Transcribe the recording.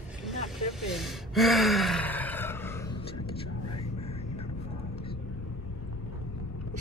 You're not tripping. Trying to get y'all right, man. You know the vibes.